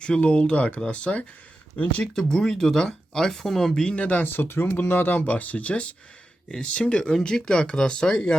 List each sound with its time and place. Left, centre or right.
0.0 s speech: left
2.1 s speech: centre
3.8 s speech: left
4.2 s speech: left
5.1 s speech: left
7.1 s speech: centre